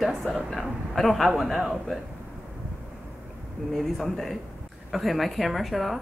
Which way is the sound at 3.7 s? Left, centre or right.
Centre.